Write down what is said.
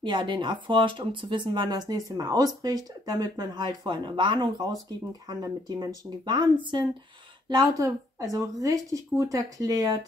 Ja, den erforscht, um zu wissen, wann das nächste Mal ausbricht, damit man halt vor einer Warnung rausgeben kann, damit die Menschen gewarnt sind. Lauter, also richtig gut erklärt.